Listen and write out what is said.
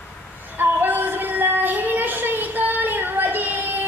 أعوذ بالله من الشيطان الرجيم.